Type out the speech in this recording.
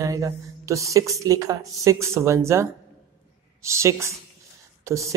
आएगा। तो 6 लिखा, 6 1 ज़ा 6, तो।